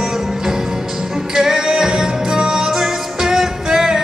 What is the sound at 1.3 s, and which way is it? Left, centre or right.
Music, centre.